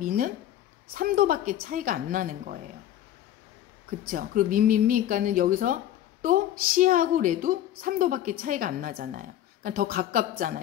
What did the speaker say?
미는 3도밖에 차이가 안 나는 거예요. 그쵸? 그리고 미미미, 그러니까는 여기서 또 시하고 레도 3도밖에 차이가 안 나잖아요. 그러니까 더 가깝잖아.